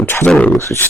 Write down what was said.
찾아봐야겠어요.